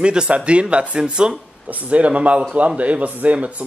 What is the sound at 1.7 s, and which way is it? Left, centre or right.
Speech, right.